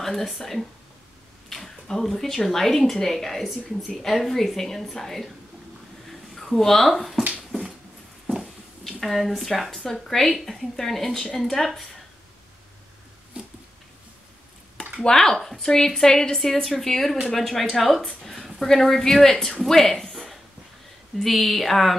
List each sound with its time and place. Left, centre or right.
0.0 s a woman's voice: centre
6.3 s speech: centre
8.8 s a woman's voice: centre
10.3 s a woman's voice: centre
13.4 s a sound: right
15.0 s a woman's voice: centre
21.2 s a woman's voice: centre